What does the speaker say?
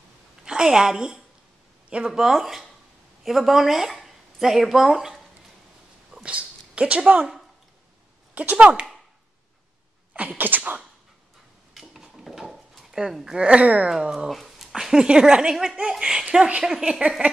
Hi, Addie. You have a bone? You have a bone there? Is that your bone? Oops. Get your bone. Get your bone. Addie, get your bone. Good girl. You're running with it? No, come here.